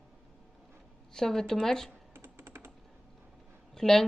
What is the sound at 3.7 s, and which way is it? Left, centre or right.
Speech, centre.